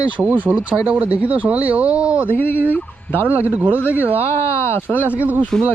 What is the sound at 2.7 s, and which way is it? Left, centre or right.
Turkey, left.